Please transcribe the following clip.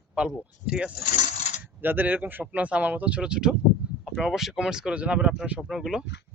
পালবো, ঠিক আছে? যাদের এরকম স্বপ্ন আছে আমার মতো ছোট ছোট, আপনারা অবশ্যই কমেন্টস করে জানাবেন আপনার স্বপ্নগুলো।